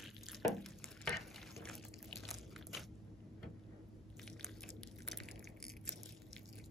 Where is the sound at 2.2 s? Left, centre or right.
Centre.